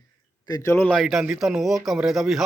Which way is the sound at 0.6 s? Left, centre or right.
Left.